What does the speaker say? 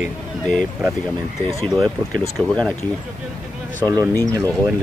De prácticamente Siloé, porque los que juegan aquí son los niños, los jóvenes.